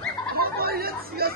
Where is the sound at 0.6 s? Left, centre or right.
Right.